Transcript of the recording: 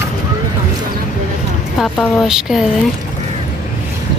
पापा वॉश कर रहे हैं।